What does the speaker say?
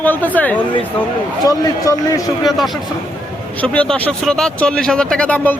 বলতেছে? 40, 40। সুপ্রিয় দর্শক শ্রোতা, 40,000 টাকা দাম বলতে।